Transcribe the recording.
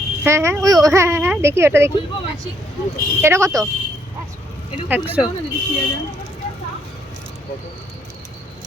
হ্যাঁ হ্যাঁ, ওই হ্যাঁ হ্যাঁ হ্যাঁ, দেখি এটা দেখি। এটা কত? 100।